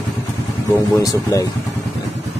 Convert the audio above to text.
Buong buo yung supply.